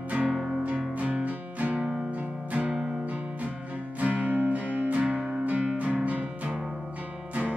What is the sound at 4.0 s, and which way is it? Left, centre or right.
Music, right.